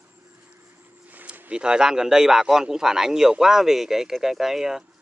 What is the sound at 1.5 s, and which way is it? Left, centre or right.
A man's voice, centre.